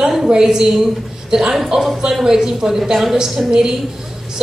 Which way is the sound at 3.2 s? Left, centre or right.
Centre.